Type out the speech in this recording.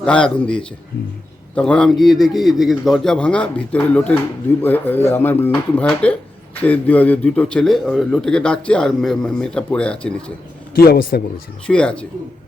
গায়ে আগুন দিয়েছে। তখন আমি গিয়ে দেখি এদিকে দরজা ভাঙা, ভিতরে লোটে আমার নতুন ভাড়াটে সে দুটো ছেলে লোটেকে ডাকছে, আর মেয়েটা পড়ে আছে নিচে। কি অবস্থা করেছিল? শুয়ে আছে।